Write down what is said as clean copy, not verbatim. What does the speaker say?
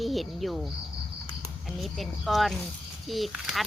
ที่เห็นอยู่ อันนี้เป็นก้อนที่คัด